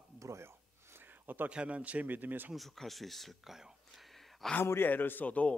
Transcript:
물어요. 어떻게 하면 제 믿음이 성숙할 수 있을까요? 아무리 애를 써도